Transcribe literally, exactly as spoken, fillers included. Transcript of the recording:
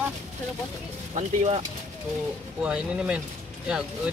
Panti, Pak. Tuh, wah ini nih men. Ya.